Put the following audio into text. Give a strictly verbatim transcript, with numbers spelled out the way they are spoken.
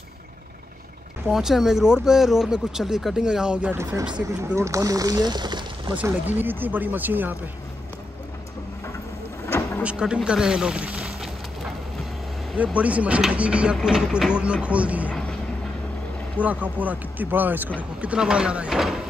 पहुँचे हम एक रोड पे, रोड में कुछ चल रही है कटिंग, यहाँ हो गया डिफेक्ट से कुछ रोड बंद हो गई है, मशीन लगी हुई इतनी बड़ी मशीन यहाँ पे कुछ कटिंग कर रहे हैं लोग। देखिए ये बड़ी सी मशीन लगी हुई है, पूरी को पूरी रोड ने खोल दी है पूरा का पूरा। कितनी बड़ा है इसको देखो, कितना बड़ा जा रहा है।